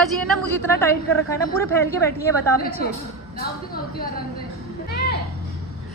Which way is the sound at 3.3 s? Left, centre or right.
Left.